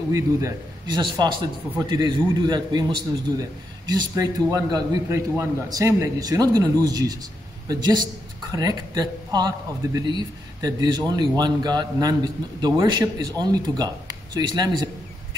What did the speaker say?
We do that. Jesus fasted for 40 days. We do that. We Muslims do that. Jesus prayed to one God. We pray to one God. Same like this. You're not going to lose Jesus. But just correct that part of the belief that there is only one God. None. The worship is only to God. So Islam is a